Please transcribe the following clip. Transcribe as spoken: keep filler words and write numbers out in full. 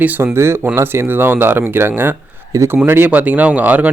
வந்து ஒன்றா சேர்ந்து தான் வந்து ஆரம்பிக்கிறாங்க. இதுக்கு முன்னாடியே பார்த்தீங்கன்னா அவங்க ஆர்கானிக்.